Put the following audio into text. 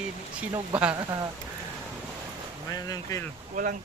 Sinog ba? May ng kill. Walang.